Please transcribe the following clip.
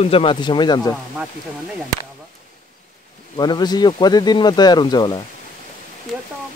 हुन्छ, माथिसम्मै जान्छ। माथिसम्म नै जान्छ। अब भनेपछि यो कति दिनमा तयार हुन्छ होला? त्यो त।